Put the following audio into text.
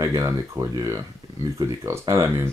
Megjelenik, hogy működik az elemünk.